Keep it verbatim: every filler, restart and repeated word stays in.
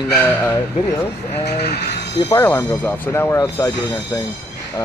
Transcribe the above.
Uh, uh, videos, and the fire alarm goes off. So now we're outside doing our thing.